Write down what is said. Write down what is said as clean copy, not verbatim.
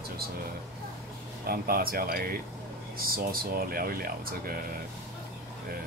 就是让大家来说说聊一聊这个。